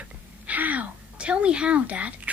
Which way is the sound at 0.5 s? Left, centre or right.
Right.